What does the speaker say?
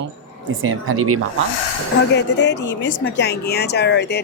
ပြင်ဆင်ဖန်တီးပေးမှာပါ။ ဟုတ်ကဲ့တတဲ့ဒီ Miss မပြိုင်ခင်ကကြတော့တဲ့။